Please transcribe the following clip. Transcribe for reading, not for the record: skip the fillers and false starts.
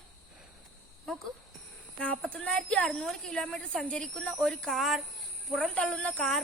നോക്കൂ, 41,600 കിലോമീറ്റർ സഞ്ചരിക്കുന്ന ഒരു കാർ പുറംതള്ളുന്ന.